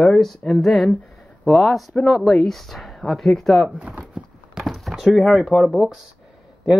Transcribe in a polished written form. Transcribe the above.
Those, and then last but not least, I picked up two Harry Potter books. The only